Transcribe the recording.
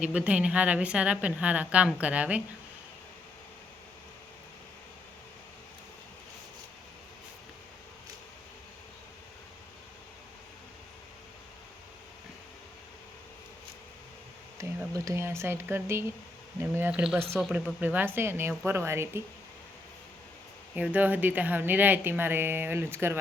બધાને સારા વિચાર આપે ને સારા કામ કરાવે. તો એવા બધું અહીંયા સાઈડ કરી દઈએ ને મેં આખરે બસ ચોપડી બોપડી વાસે અને એ પરવારી હતી. એ 10 દી તો હાવ નિરાયતી મારે ઓલું જ કરવા.